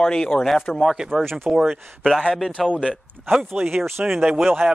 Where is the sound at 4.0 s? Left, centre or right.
Right.